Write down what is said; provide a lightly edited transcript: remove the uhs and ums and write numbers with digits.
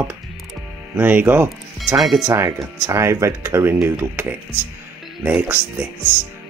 There you go. Tiger Tiger Thai Red Curry Noodle Kit makes this.